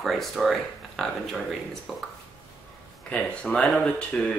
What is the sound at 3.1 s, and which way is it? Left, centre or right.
Speech, centre.